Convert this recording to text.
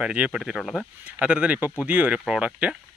പരിചയപ്പെടുത്തിയിട്ടുള്ളത്. അത്തരത്തിൽ ഇപ്പോൾ പുതിയൊരു പ്രോഡക്റ്റ്